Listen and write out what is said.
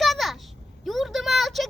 Arkadaş, yurduma alçak.